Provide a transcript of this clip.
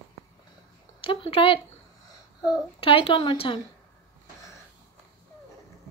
Come on, try it. Oh. Try it one more time.